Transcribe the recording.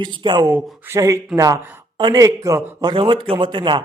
હિંચકાઓ સહિતના અનેક રમતગમતના.